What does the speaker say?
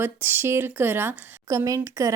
Share करा, comment करा.